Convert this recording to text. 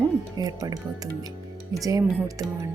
ఏర్పడిపోతుంది. విజయ ముహూర్తము.